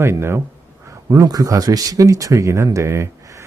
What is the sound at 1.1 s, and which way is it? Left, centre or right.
Speech, right.